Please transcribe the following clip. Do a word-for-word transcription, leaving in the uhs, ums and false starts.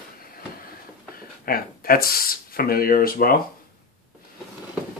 Yeah, that's familiar as well.